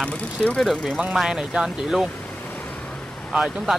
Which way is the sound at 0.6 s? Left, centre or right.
Centre.